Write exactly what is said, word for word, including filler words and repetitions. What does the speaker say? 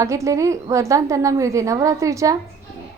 मागितलेली वरदान त्यांना मिळते. नवरात्रीच्या.